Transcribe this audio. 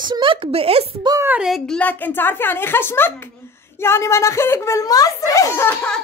خشمك باصبع رجلك. انت عارفه يعني إيه خشمك؟ يعني مناخيرك بالمصري.